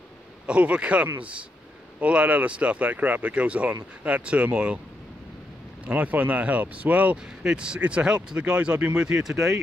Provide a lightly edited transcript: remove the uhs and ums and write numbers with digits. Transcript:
overcomes all that other stuff, that crap that goes on, that turmoil. And I find that helps. Well, it's a help to the guys I've been with here today.